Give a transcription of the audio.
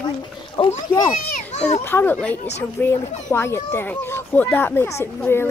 Oh yes, and apparently it's a really quiet day, but that makes it really